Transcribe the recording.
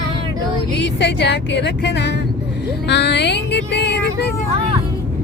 डोली सजा के रखना, आएंगे तेरे सजना.